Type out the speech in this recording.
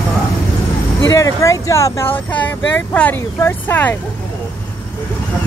You did a great job, Malachi. I'm very proud of you. First time.